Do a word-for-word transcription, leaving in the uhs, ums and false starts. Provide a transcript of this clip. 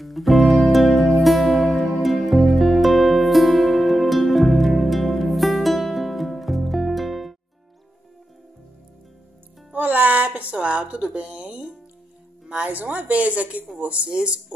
Olá pessoal, tudo bem? Mais uma vez aqui com vocês.